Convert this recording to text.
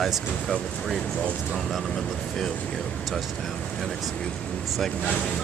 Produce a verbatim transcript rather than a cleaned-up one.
High school cover three, the ball was thrown down the middle of the field. We gave up a touchdown and excuse me, in the second half.